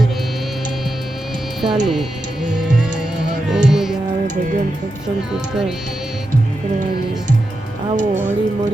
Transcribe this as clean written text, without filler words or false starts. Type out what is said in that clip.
ચાલુ. બહુ મજા આવે ભજન, સત્સંગ, કીર્તન કરવાની. આવો હળી મળી.